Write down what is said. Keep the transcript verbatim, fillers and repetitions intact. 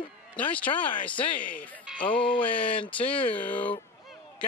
Nice try, safe. oh and two.